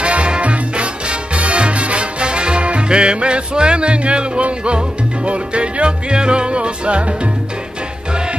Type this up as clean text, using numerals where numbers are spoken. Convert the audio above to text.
Que me suene en el bongo, porque yo quiero gozar.